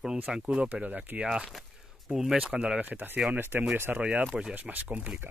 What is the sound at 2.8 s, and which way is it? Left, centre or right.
Speech, right.